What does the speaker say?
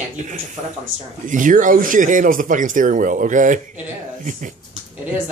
You put your foot up on the steering wheel. Your oh shit handle's the fucking steering wheel, okay? It is. It is.